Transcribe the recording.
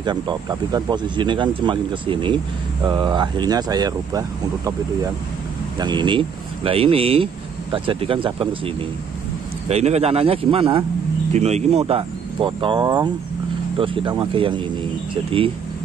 Top, tapi kan posisi ini kan semakin ke sini, akhirnya saya rubah untuk top itu yang ini. Nah, ini tak jadikan cabang ke sini. Nah, ini rencananya gimana? Dino ini mau tak potong, terus kita pakai yang ini. Jadi.